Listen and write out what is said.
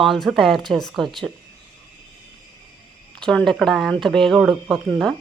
Balls తయారు చేసుకోవచ్చు. చూడండి ఇక్కడ ఎంత బేగా ఉడికిపోతుందో.